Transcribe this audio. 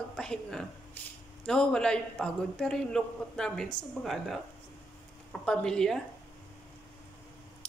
Nakakapagpahinga. Nawawala yung pagod, pero yung lungkot namin sa mga anak, pamilya.